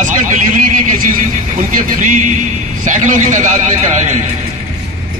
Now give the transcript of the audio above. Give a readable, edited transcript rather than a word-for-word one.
खासकर डिलीवरी के केसेस उनके फ्री सैकड़ों की तादाद में कराए गए।